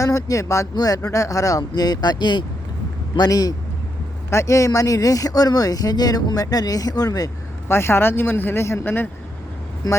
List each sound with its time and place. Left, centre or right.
0.0 s speech: left
0.8 s speech: left
3.2 s speech: left
4.3 s speech: left
7.7 s speech: left
9.8 s speech: left